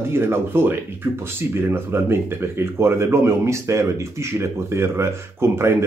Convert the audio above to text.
Dire l'autore il più possibile naturalmente, perché il cuore dell'uomo è un mistero, è difficile poter comprendere.